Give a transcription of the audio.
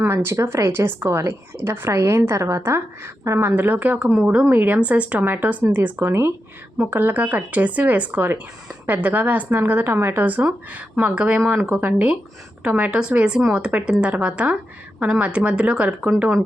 మంచిగా ఫ్రై చేసుకోవాలి. ఇలా ఫ్రై అయిన తర్వాత మనం అందులోకి ఒక 3 మీడియం సైజ్ టొమాటోస్ని తీసుకొని ముక్కలుగా కట్ చేసి వేసుకోవాలి. పెద్దగా వేస్తున్నాను కదా టొమాటోస్, మగ్గవేమో అనుకోకండి. టొమాటోస్ వేసి మూత పెట్టిన తర్వాత మనం మధ్య మధ్యలో కలుపుకుంటూ